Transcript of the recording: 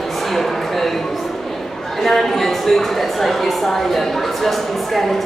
Sealed and closed. An ambulance loitered outside the asylum, its rusting skeleton.